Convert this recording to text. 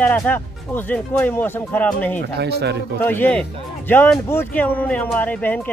रहा था, उस दिन कोई मौसम खराब नहीं था। 28 तारीख को। तो ये जानबूझ के उन्होंने हमारे बहन के।